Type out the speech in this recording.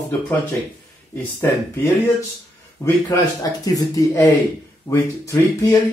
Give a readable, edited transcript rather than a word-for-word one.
The project is 10 periods. We crashed activity A with 3